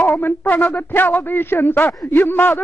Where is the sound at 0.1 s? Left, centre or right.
Left.